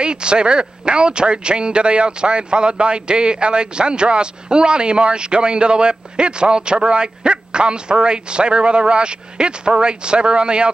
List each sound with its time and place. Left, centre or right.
0.0 s a man's voice: right